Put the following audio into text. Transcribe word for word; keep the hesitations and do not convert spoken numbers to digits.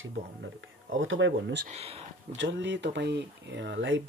सय बाउन्न रुपियाँ। अब तपाईँ भन्नुहोस्, जसले तपाईँलाई।